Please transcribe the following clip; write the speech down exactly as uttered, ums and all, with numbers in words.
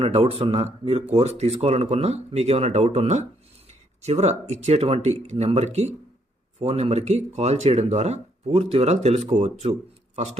Doubts ఉన్నా, మీరు course తీసుకోవాలనుకున్నా, మీకు ఏమైనా డౌట్ ఉన్నా చివర ఇచ్చేటువంటి నెంబర్కి, ఫోన్ నెంబర్కి కాల్ చేయడం ద్వారా పూర్తి వివరాలు తెలుసుకోవచ్చు. ఫస్ట్.